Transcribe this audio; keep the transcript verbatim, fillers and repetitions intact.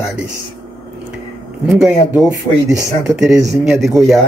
Um ganhador foi de Santa Terezinha de Goiás.